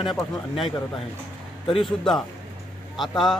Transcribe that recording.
पासून अन्याय करत आहे, तरीसुद्धा आता.